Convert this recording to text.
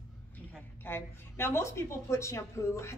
Okay. Okay. Now most people put shampoo